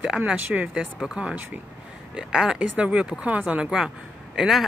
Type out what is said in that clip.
I'm not sure if that's a pecan tree. It's no real pecans on the ground. And